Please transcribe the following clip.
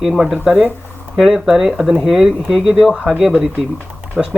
ಏನು ಮಾಡಿರ್ತಾರೆ, ಹೇಳಿರ್ತಾರೆ. ಅದನ್ನು ಹೇಗಿದೆಯೋ ಹಾಗೆ ಬರಿತೀವಿ. ಪ್ರಶ್ನೆ.